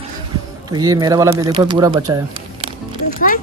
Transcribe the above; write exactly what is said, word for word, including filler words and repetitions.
तो ये मेरा वाला भी देखो पूरा बचा है।